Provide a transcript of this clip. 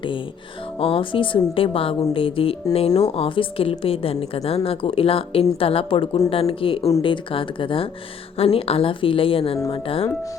Office ఉంటే బాగుండేది, నేను ఆఫీస్కి వెళ్ళిపోయేదాన్ని కదా, నాకు ఇలా ఇంత అలా పడుకుంటానికి ఉండేది కాదు కదా అని అలా ఫీల్ అయ్యాను అనమాట.